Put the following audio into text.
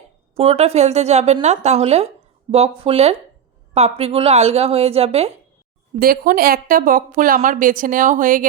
পুরোটা ফেলতে যাবেন না, তাহলে বকফুলের পাপড়িগুলো আলগা হয়ে যাবে। দেখুন, একটা বকফুল আমার বেছে নেওয়া হয়ে গেছে।